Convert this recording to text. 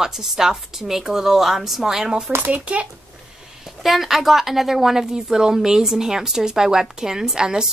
Lots of stuff to make a little small animal first aid kit. Then I got another one of these little Maze and Hamsters by Webkinz, and this